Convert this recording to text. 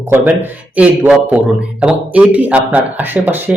করবেন, এই দোয়া পড়ুন এবং এটি আপনার আশেপাশে।